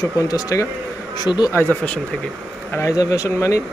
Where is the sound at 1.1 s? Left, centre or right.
Left.